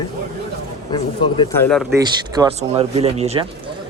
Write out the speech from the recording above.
Yani ufak detaylar, değişiklik varsa onları bilemeyeceğim.